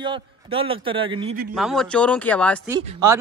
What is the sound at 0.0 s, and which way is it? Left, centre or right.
Speech, centre.